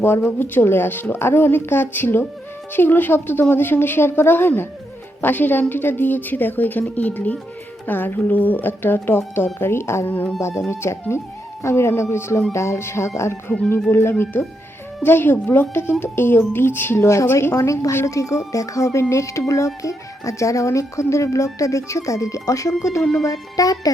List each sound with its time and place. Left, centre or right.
0.0 s speech: left
13.9 s speech: left
17.6 s speech: left
23.2 s speech: left